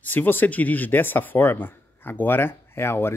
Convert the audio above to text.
Se você dirige dessa forma, agora é a hora.